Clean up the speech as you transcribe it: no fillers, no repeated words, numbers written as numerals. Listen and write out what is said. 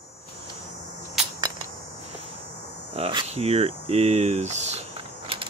Here is